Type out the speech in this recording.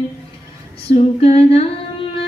सुखदां.